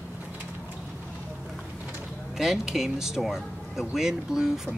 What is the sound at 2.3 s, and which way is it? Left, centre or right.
Speech, centre.